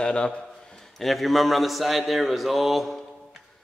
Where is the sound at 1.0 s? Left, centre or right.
Centre.